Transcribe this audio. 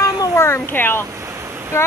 Throw him a worm, Kale. Throw